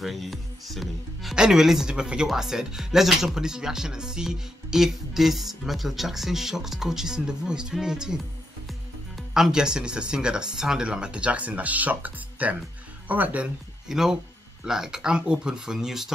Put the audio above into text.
Very silly. Anyway, ladies and gentlemen, forget what I said. Let's just jump on this reaction and see if this Michael Jackson shocked coaches in The Voice 2018. I'm guessing it's a singer that sounded like Michael Jackson that shocked them. All right then, you know, like, I'm open for new stuff.